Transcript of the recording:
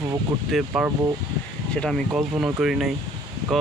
উপভোগ করতে পারবো সেটা আমি কল্পনা করি নাই।